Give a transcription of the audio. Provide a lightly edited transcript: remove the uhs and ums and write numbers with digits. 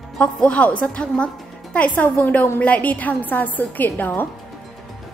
Hoắc Vũ Hạo rất thắc mắc, tại sao Vương Đông lại đi tham gia sự kiện đó.